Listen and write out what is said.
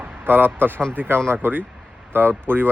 তার আত্মার শান্তি কামনা করি, তার পরিবার।